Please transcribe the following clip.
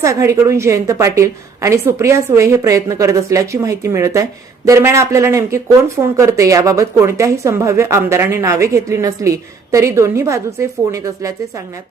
आघाडीकडून जयंत पाटील आणि सुप्रिया सुळे हे प्रयत्न करत असल्याची माहिती मिळत आहे. दरम्यान, आपल्याला नेमके कोण फोन करते याबाबत कोणत्याही संभाव्य आमदाराने नावे घेतली नसली तरी दोन्ही बाजूचे फोन येत असल्याचे सांगण्यात.